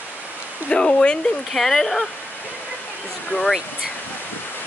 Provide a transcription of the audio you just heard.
The wind in Canada is great.